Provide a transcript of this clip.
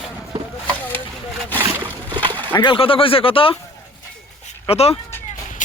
Uncle কত কইছে? কত কত?